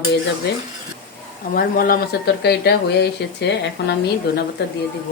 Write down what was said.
হয়ে যাবে। আমার মলা মাছের তরকারিটা হয়ে এসেছে। এখন আমি ধনিয়া পাতা দিয়ে দিব।